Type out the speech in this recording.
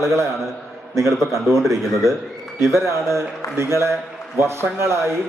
ആളുകളെയാണ് നിങ്ങളിപ്പോ കണ്ടുകൊണ്ടിരിക്കുന്നത്. ഇവരാണ് നിങ്ങളെ വർഷങ്ങളായി.